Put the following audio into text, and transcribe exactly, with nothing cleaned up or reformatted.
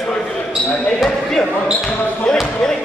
Ey, wer ist hier? Erik, Erik.